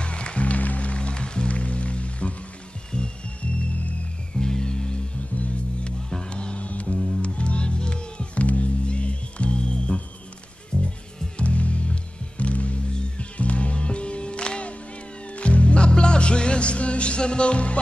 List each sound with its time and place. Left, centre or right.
0.0 s music: left
4.4 s music: centre
6.0 s music: centre
6.9 s music: centre
7.2 s music: left
11.3 s music: left